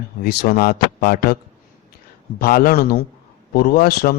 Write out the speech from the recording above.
Vishwanath Pathak. ભાલણનું પૂર્વાશ્રમ.